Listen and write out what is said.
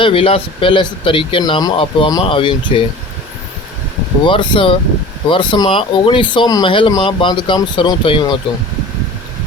વિલાસ palace તરીકે નામ આપવામાં આવ્યું છે. વર્ષમાં 1900 મહેલમાં બાંધકામ શરૂ થયું હતું.